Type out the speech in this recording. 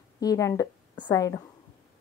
ഈ രണ്ട് സൈഡും.